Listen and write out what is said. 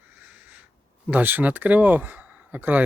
Дальше не відкривав, а край.